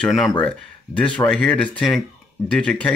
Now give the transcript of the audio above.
Your number at. This right here, this 10-digit